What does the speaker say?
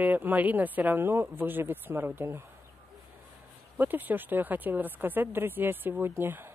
Малина все равно выживет смородину. Вот и все, что я хотела рассказать, друзья, сегодня.